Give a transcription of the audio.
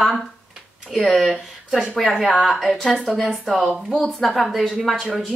która się pojawia często, gęsto w Boots. Naprawdę, jeżeli macie rodzinę,